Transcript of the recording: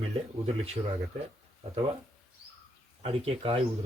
ಮೇಲೆ ಉದುರ್ಲಿಕ್ಕೆ ಶುರು ಆಗುತ್ತೆ ಅಥವಾ ಅಡಿಕೆ ಕಾಯಿ ಉದುರ್.